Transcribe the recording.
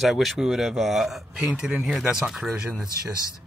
I wish we would have painted in here. That's not corrosion, that's just